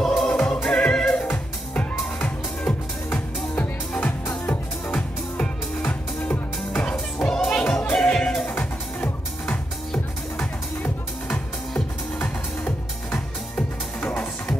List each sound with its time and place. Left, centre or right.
0.0 s music: centre
8.5 s music: left
11.3 s music: centre